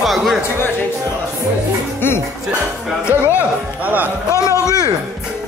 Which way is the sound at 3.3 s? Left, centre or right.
Right.